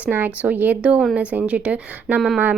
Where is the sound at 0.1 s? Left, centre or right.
Right.